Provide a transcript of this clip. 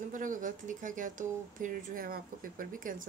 Number अगर गलत लिखा गया तो फिर जो है आपको पेपर भी कैंसिल।